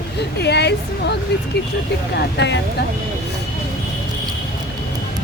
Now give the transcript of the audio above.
हे आहे smoke biscuit, ते खात आहे आता.